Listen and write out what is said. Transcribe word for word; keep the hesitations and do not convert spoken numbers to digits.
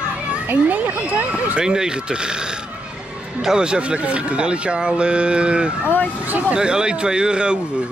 één negentig? één negentig. Gaan we eens even lekker frikandelletje halen. Oh, nee, alleen twee euro.